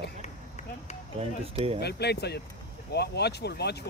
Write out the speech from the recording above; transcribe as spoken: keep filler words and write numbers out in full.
Trying to stay. Well played, Sajid. Watchful, watchful.